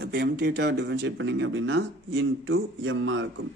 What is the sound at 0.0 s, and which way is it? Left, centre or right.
A man's voice, right.